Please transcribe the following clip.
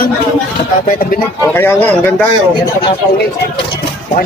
Kapay tabi na. O kaya nga, ang ganda yun. Yan pa mapauwi. Baka